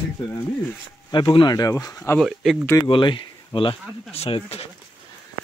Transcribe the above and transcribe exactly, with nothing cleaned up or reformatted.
आइपुग्नु आँट्यो अब अब एक दुई गोलै होला सायद।